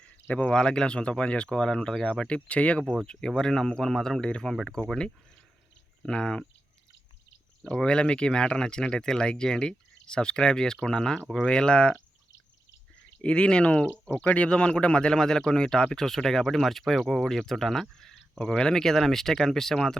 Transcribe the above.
రేపు వాళ్ళకి ఇలా సొంత పని చేసుకోవాలని ఉంటుంది కాబట్టి చేయకపోవచ్చు. ఎవరిని నమ్ముకొని మాత్రం డైరీ ఫామ్ పెట్టుకోకండి. ఒకవేళ మీకు ఈ మ్యాటర్ నచ్చినట్టయితే లైక్ చేయండి, సబ్స్క్రైబ్ చేసుకోండి అన్న. ఒకవేళ ఇది నేను ఒక్కటి చెప్దాం అనుకుంటే మధ్యలో మధ్యలో కొన్ని టాపిక్స్ వస్తుంటాయి కాబట్టి మర్చిపోయి ఒక్కొక్కటి చెప్తుంటాను. ఒకవేళ మీకు ఏదైనా మిస్టేక్ అనిపిస్తే మాత్రం.